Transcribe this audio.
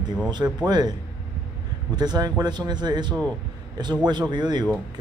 No se puede. ¿Ustedes saben cuáles son esos huesos que yo digo?